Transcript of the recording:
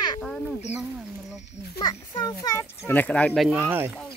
នេះក្តៅដេញមកហើយ។